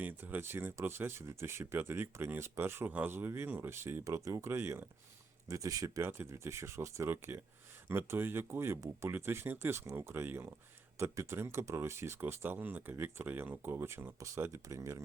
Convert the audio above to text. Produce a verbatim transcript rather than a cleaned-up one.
Інтеграційних процесів дві тисячі п'ятий рік приніс першу газову війну Росії проти України дві тисячі п'ятий — дві тисячі шостий роки, метою якої був політичний тиск на Україну та підтримка проросійського ставленика Віктора Януковича на посаді прем'єр.